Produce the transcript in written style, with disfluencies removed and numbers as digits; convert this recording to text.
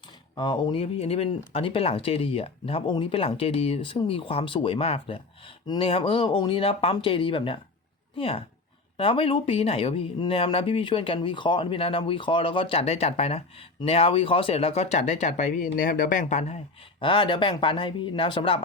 องค์นี้พี่อันนี้เป็นหลังเจดีย์นะครับองค์นี้เป็นหลังเจดีย์ซึ่งมีความสวยมากเลยนะครับองค์นี้นะปั๊มเจดีย์แบบเนี้ย เนี่ย นะไม่รู้ปีไหนวะพี่นะครับนะพี่ช่วยกันวิเคราะห์นะพี่นะวิเคราะห์แล้วก็จัดได้จัดไปนะแนววิเคราะห์เสร็จแล้วก็จัดได้จัดไปพี่นะครับเดี๋ยวแบ่งปันให้ เดี๋ยวแบ่งปันให้พี่นะสำหรับ